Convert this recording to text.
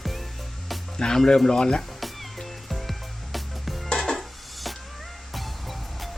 น้ำเริ่มร้อนแล้ว